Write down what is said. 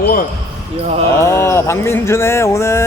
박민준의 오늘.